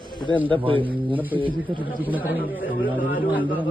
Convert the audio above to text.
ഇതെന്താ?